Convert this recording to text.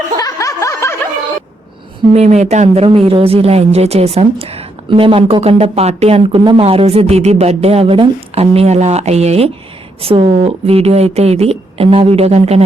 మేమైతే అందరం ఈరోజు ఇలా ఎంజాయ్ చేసాం. మేము అనుకోకుండా పార్టీ అనుకున్నాం, ఆ రోజు దీది బర్త్డే అవ్వడం అన్నీ అలా అయ్యాయి. సో వీడియో అయితే ఇది. నా వీడియో కనుక.